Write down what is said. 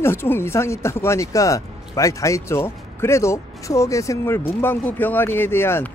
종 이상 있다고 하니까 말 다 했죠. 그래도 추억의 생물 문방구 병아리에 대한